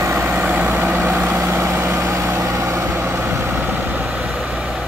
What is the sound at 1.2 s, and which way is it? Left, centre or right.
Vehicle, right.